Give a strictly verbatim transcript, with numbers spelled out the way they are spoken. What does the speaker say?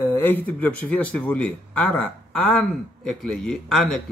Έχει την πλειοψηφία στη Βουλή. Άρα, αν εκλεγεί, αν εκλεγεί,